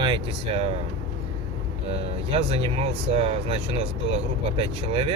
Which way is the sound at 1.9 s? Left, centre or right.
Right.